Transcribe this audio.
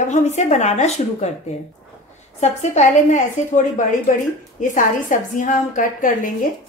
अब हम इसे बनाना शुरू करते हैं। सबसे पहले मैं ऐसे थोड़ी बड़ी बड़ी ये सारी सब्जियां हम कट कर लेंगे।